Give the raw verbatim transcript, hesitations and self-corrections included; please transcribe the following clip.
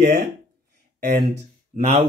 Here, and now.